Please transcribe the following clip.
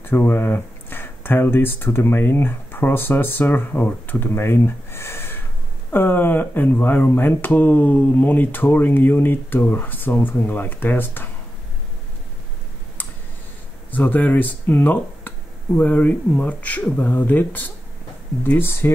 To tell this to the main processor or to the main environmental monitoring unit or something like that. So there is not very much about it. This here.